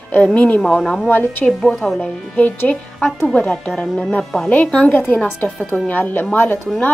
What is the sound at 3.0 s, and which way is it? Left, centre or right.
Speech, centre.